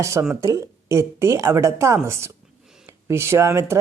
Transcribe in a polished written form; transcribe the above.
ആശ്രമത്തിൽ എത്തി അവിടെ താമസിച്ചു. വിശ്വാമിത്രൻ.